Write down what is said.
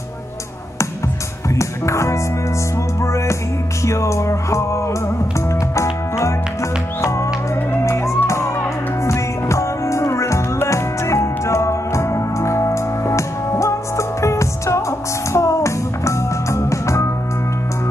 Yeah, Christmas will break your heart like the armies of the unrelenting dark. Once the peace talks fall apart.